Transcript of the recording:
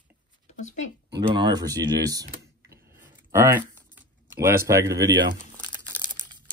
Plus pink. I'm doing all right for CJ's. All right. Last pack of the video.